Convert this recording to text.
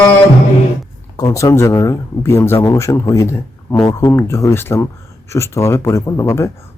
Consul general BM Jamal Hossain হইয়্যে দে, মরহুম জহুর ইসলাম সুস্থভাবে পরিপূর্ণভাবে।